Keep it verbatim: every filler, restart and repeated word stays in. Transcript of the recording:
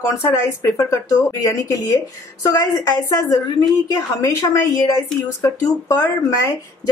कौन सा rice prefer करते हो बिरयानी के लिए। सो गाइज ऐसा ज़रूरी नहीं कि हमेशा मैं ये राइस ही यूज़ करती हूँ, पर मैं।